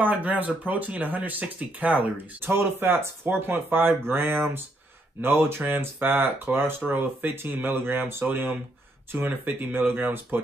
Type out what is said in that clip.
5 grams of protein, 160 calories. Total fats, 4.5 grams. No trans fat, cholesterol 15 milligrams, sodium 250 milligrams,